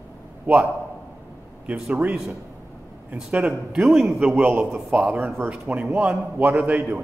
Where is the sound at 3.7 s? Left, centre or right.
Centre.